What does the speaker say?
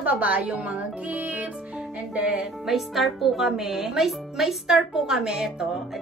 Baba yung mga gifts. And then, may star po kami. May star po kami, ito.